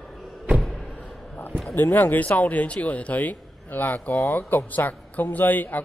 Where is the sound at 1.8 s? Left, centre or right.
Left.